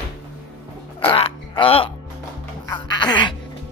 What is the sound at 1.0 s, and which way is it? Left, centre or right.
Music, left.